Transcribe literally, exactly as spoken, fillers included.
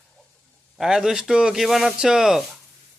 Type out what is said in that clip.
আয় দুষ্টু, কি বানাচ্ছ?